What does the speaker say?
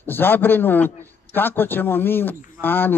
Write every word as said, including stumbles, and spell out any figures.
Zabrinut kako ćemo mi muslimani.